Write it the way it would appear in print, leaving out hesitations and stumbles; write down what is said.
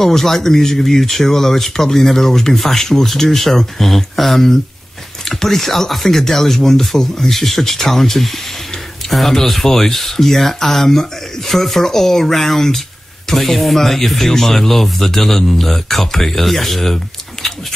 Always liked the music of U2, although it's probably never always been fashionable to do so. But I think Adele is wonderful. I think she's such a talented, fabulous voice. Yeah, for all-round performer. Make You Feel My Love, the Dylan copy. Yes.